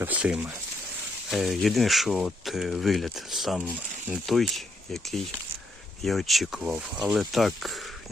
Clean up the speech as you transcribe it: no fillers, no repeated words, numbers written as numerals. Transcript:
Всім. Єдине, що от вигляд сам не той, який я очікував. Але так.